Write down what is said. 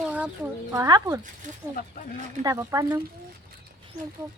વહાપુર. તાર પપ્પાનું?